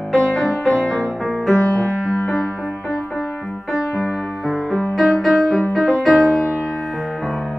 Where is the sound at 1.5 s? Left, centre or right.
Left.